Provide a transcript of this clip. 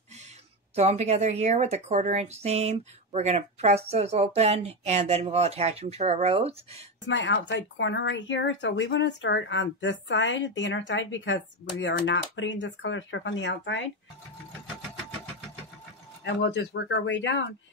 Sew them together here with a 1/4 inch seam. We're going to press those open and then we'll attach them to our rose. This is my outside corner right here. So we want to start on this side, the inner side, because we are not putting this color strip on the outside. And we'll just work our way down.